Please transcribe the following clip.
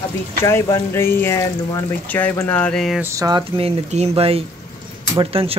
अभी चाय बन रही है, नुमान भाई चाय बना रहे हैं, साथ में नदीम भाई बर्तन।